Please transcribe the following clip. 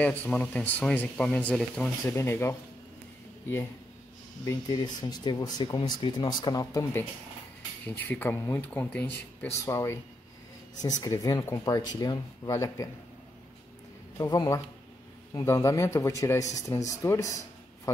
Manutenções, equipamentos eletrônicos, é bem legal. E é bem interessante ter você como inscrito no nosso canal também. A gente fica muito contente, pessoal aí se inscrevendo, compartilhando, vale a pena. Então vamos lá, vamos dar andamento. Eu vou tirar esses transistores.